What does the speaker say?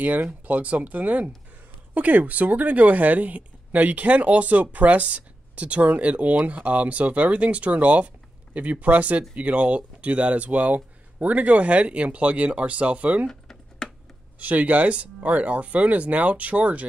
And plug something in. Okay, so we're going to go ahead. Now you can also press to turn it on. So if everything's turned off, if you press it, you can all do that as well. We're going to go ahead and plug in our cell phone. Show you guys. All right, our phone is now charging.